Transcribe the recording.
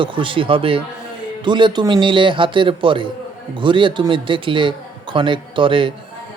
খুশি হবে। তুলে তুমি নিলে হাতের পরে, ঘুরিয়ে তুমি দেখলে ক্ষণেক তরে।